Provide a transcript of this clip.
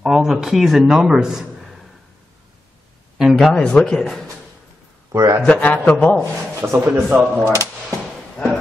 All the keys and numbers. And guys, look at We're at the vault. Let's open this up more.